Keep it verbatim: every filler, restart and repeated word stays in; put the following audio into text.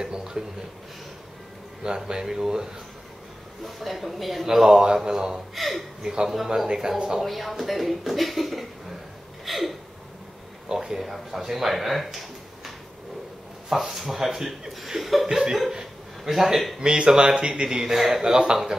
ดโมงครึ่งฮะ มาทำไมไม่รู้ มาเปิดโรงเรียน มารอครับมารอ มีความมุ่งมั่นในการสอบ ไม่ยอมตื่น โอเคครับสาวเชียงใหม่นะ ฟังสมาธิ ดีๆไม่ใช่ มีสมาธิดีๆนะฮะแล้วก็ฟังจัง